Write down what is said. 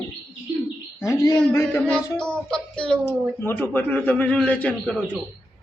હે જીયાનભાઈ, તમે શું? મોટું પતલું. મોટું પતલું. તમે શું લેસન કરો છો?